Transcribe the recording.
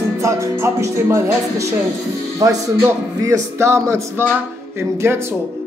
Tag hab ich dir mein Herz geschenkt. Weißt du noch, wie es damals war im Ghetto?